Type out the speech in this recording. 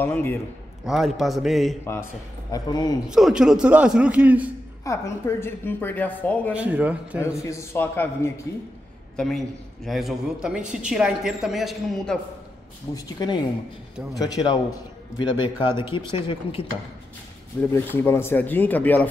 Balangueiro. Ah, ele passa bem aí. Passa. Aí pra não... Só tirou, tirar, você não quis. Ah, pra não perder a folga, né? Tirou, entendi. Aí eu fiz só a cavinha aqui. Também já resolveu. Também se tirar inteiro, também acho que não muda bustica nenhuma. Então, deixa eu tirar o virabrecada aqui pra vocês verem como que tá. Virabrequim balanceadinho, com a biela.